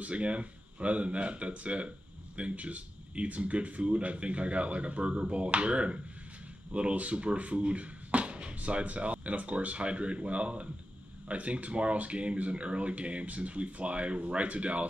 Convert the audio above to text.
Again. But other than that, that's it. I think just eat some good food. I think I got like a burger bowl here and a little superfood side salad. And of course, hydrate well. And I think tomorrow's game is an early game since we fly right to Dallas.